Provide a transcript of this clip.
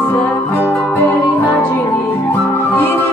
Per immagini.